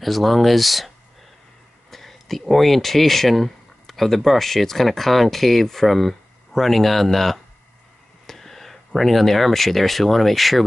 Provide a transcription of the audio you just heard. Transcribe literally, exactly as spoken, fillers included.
As long as the orientation of the brush, it's kind of concave from running on the running on the armature there, so we want to make sure.